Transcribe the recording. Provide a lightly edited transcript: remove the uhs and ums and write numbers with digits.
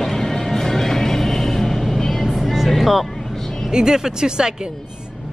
See? Oh, you did it for 2 seconds.